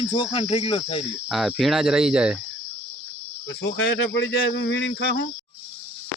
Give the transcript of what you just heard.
ચોખાને ઢગલો થઈ ગયો. હા, ફીણા જ રહી જાય. તો ચોખા હેઠે પડી જાય તો વીણીને ખાહું.